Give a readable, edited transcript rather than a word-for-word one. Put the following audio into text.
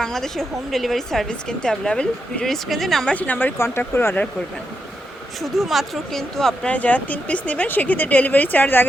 বাংলাদেশে home delivery service কিন্তু available. ভিডিওর স্ক্রিনে নাম্বার, সেই নাম্বারে কন্ট্যাক্ট করে অর্ডার করবেন। শুধুমাত্র কিন্তু আপনারা যারা 3 পিস নেবেন সেক্ষেত্রে ডেলিভারি চার্জ আগে।